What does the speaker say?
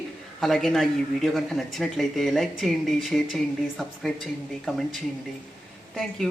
అలాగే నా ఈ వీడియో కనుక నచ్చినట్లయితే లైక్ చేయండి, షేర్ చేయండి, సబ్స్క్రైబ్ చేయండి, కమెంట్ చేయండి. Thank you.